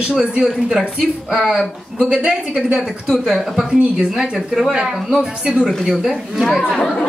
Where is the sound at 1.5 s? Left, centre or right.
Centre.